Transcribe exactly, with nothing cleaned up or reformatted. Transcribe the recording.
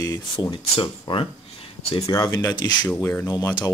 phone itself. All right, so if you're having that issue where no matter